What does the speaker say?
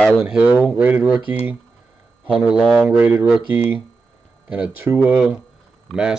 Kylin Hill, rated rookie. Hunter Long, rated rookie. And a Tua.